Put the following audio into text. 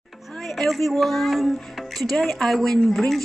Hi everyone! Today I will bring